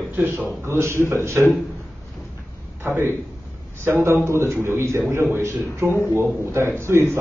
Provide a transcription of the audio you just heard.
这首歌诗本身，它被相当多的主流意见认为是中国古代最早。